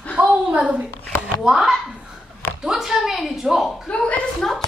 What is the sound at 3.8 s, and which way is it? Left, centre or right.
Speech, left.